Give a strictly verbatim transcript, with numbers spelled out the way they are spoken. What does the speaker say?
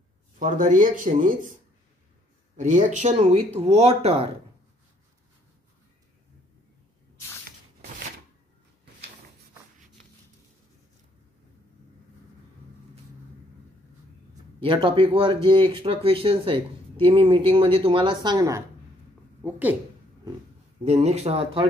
For the reaction is reaction with water. या टॉपिकवर जे extra questions आहेत ते मी मीटिंगमध्ये तुम्हाला सांगणार. Okay, then next third.